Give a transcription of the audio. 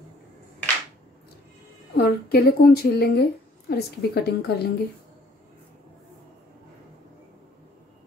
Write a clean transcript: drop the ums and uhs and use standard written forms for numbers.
और केले को हम छील लेंगे और इसकी भी कटिंग कर लेंगे।